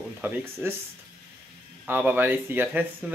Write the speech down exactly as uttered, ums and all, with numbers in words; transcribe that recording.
Unterwegs ist. Aber weil ich sie ja testen